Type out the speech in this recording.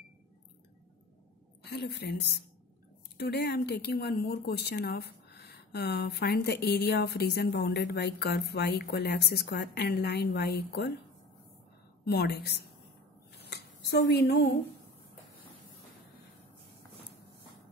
Hello friends, today I am taking one more question of find the area of region bounded by curve y equal x square and line y equal mod x. So we know